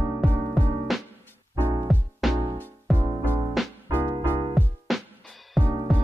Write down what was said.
(no speech)